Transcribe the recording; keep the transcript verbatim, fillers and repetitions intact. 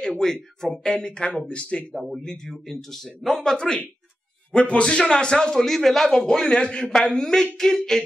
away from any kind of mistake that will lead you into sin. Number three, we position ourselves to live a life of holiness by making a